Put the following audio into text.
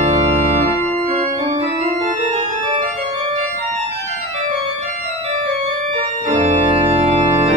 (no speech)